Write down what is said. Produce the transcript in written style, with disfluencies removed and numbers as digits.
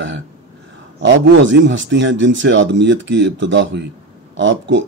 है। आप वो अजीम हस्ती हैं जिनसे आदमियत की इब्तिदा हुई। आपको।